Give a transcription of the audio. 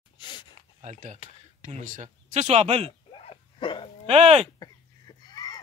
هلته ونیسه. څه سو بل؟ هی.